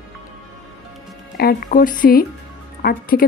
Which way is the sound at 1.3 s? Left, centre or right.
Left.